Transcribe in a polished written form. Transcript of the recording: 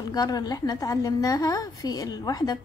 الجر اللي إحنا اتعلمناها في الوحدة.